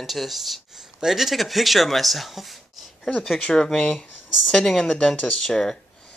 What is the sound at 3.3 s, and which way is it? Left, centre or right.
Speech, centre.